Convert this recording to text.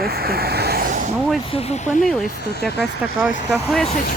Ну ось зупинились тут якась така ось кафешечка.